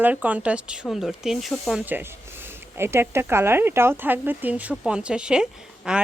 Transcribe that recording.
Colour contrast সুন্দর, 350। এটা একটা কালার, এটাও থাকবে 350-এ। আর।